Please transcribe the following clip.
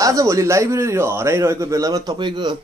आजभोलि लाइब्रेरी हराइरहेको बेलामा तपाईँको।